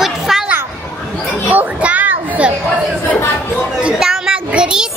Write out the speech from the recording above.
Muito falar. Por causa que tá uma gritaria.